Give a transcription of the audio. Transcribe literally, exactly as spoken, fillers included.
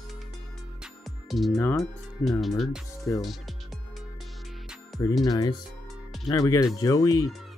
Not numbered, still pretty nice. All right, we got a Joey.